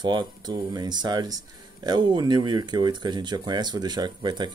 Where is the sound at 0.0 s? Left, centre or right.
Centre.